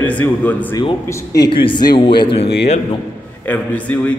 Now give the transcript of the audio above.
De 0 donne 0, et que 0 est un réel, donc f de 0.